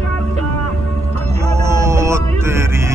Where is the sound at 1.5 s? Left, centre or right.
Centre.